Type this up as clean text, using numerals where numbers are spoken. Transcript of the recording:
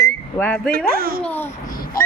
વાહ ભાઈ વાહ.